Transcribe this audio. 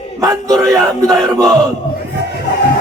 만들어야 합니다, 여러분.